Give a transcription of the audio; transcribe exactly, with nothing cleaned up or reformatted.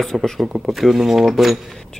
Su kažkokiu papildomu labai. Čia.